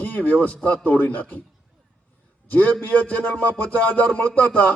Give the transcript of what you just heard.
વ્યવસ્થા તોડી નાખી. જે બીએસએનએલમાં 50,000 મળતા હતા.